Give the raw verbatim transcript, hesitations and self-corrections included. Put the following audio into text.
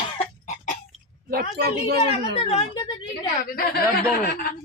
আমাদের রোহিঙ্গাদের লিডার। বড়।